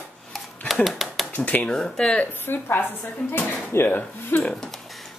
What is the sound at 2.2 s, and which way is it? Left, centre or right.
Speech, left.